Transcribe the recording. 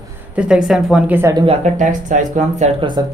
तो इस तरीके से हम फ़ोन की सेटिंग में जाकर टेक्स्ट साइज़ को हम सेट कर सकते हैं।